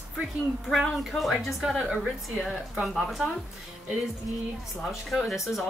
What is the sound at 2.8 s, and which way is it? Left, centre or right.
Speech, centre.